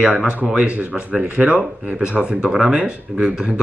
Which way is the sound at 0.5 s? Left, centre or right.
Right.